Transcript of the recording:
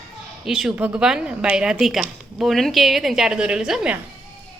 ઈશુ ભગવાન બાય રાધિકા. બહુ નનકી એવી હતી ને ત્યારે દોરેલું છે મેં આ.